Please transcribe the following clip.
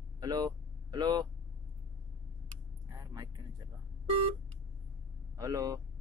Hello hello, यार mic क्यों नहीं चल रहा? हेलो।